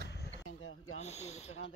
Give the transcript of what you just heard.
En de Jan natuurlijk eraan.